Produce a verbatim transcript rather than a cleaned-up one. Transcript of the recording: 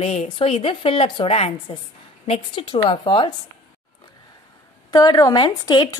So இது ஃபில்லப்ஸோட answers. Next true or false. Third Roman, state.